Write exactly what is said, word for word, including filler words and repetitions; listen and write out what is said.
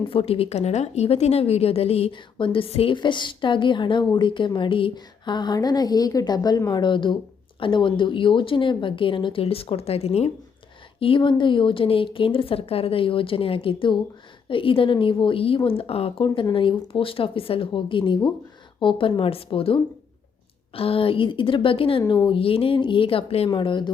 Info T V Kannada. ಇವತ್ತಿನ ವಿಡಿಯೋದಲ್ಲಿ ಒಂದು ಸೇಫೆಸ್ಟಾಗಿ ಹಣ ಹೂಡಿಕೆ ಮಾಡಿ ಆ ಹಣನ ಹೇಗೆ ಡಬಲ್ ಮಾಡೋದು ಅನ್ನೋ ಒಂದು ಯೋಜನೆ ಬಗ್ಗೆ ನಾನು ತಿಳಿಸ್ಕೊಡ್ತಾ ಇದ್ದೀನಿ. ಈ ಒಂದು ಯೋಜನೆ ಕೇಂದ್ರ ಸರ್ಕಾರದ ಯೋಜನೆ ಆಗಿದ್ದು, ಇದನ್ನು ನೀವು ಈ ಒಂದು ಅಕೌಂಟನ್ನು ನೀವು ಪೋಸ್ಟ್ ಆಫೀಸಲ್ಲಿ ಹೋಗಿ ನೀವು ಓಪನ್ ಮಾಡಿಸ್ಬೋದು. ಇದ್ರ ಬಗ್ಗೆ ನಾನು ಏನೇನು ಹೇಗೆ ಅಪ್ಲೈ ಮಾಡೋದು.